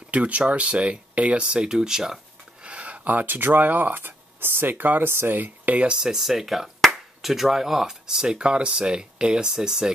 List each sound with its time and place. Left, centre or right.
0.1 s speech: right; by 2.1 s centre
2.6 s speech: right
5.9 s speech: centre